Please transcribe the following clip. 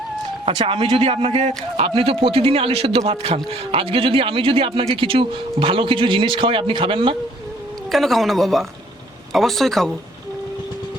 আচ্ছা, আমি যদি আপনাকে, আপনি তো প্রতিদিনই আলু সেদ্ধ ভাত খান, আজকে যদি আমি আপনাকে কিছু ভালো কিছু জিনিস খাওয়াই, আপনি খাবেন না? কেন খাবো না বাবা, অবশ্যই খাবো।